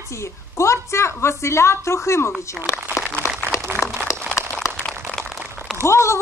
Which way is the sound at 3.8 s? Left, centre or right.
Centre.